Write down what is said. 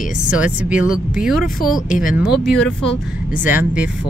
So it's be look beautiful, even more beautiful than before.